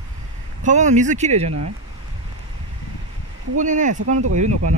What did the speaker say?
川の水きれいじゃない？ここにね、魚とかいるのかな。